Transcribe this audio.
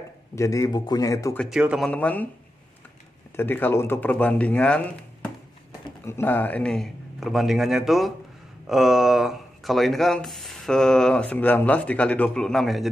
Jadi bukunya itu kecil teman-teman. Jadi kalau untuk perbandingan, nah ini perbandingannya itu kalau ini kan 19 dikali 26 ya.